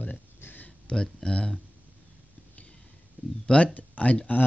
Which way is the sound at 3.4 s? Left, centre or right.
Left.